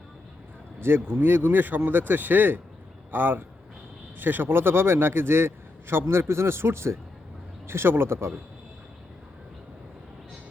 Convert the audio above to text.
যে ঘুমিয়ে ঘুমিয়ে স্বপ্ন দেখছে সে আর সে সফলতা পাবে, নাকি যে স্বপ্নের পিছনে ছুটছে সে সফলতা পাবে?